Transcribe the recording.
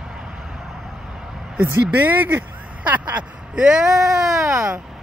Is he big? Yeah!